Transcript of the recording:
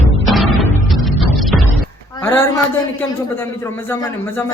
હર હર મહાદેવ, કેમ છો બધા મિત્રો? મજામાં ને મજામાં?